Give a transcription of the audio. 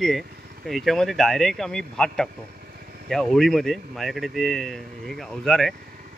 आहे, तर याच्यामध्ये डायरेक्ट आम्ही भात टाकतो या होळीमध्ये. माझ्याकडे ते हे अवजार आहे.